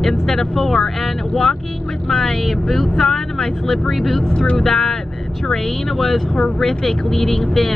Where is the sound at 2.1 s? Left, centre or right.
Centre.